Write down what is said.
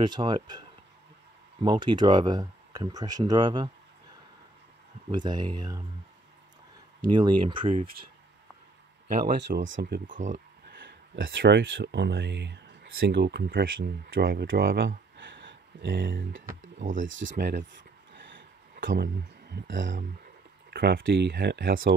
Prototype Multidriver compression driver with a newly improved outlet, or some people call it a throat, on a single compression driver, and all that's just made of common crafty household